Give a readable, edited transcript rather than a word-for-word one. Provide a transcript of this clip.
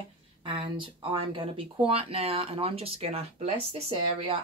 And I'm going to be quiet now, and I'm just going to bless this area.